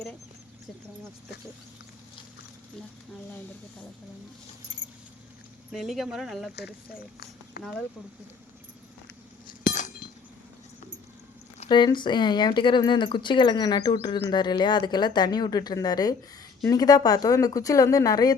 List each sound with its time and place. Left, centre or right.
5.7 s speech: centre
11.7 s speech: left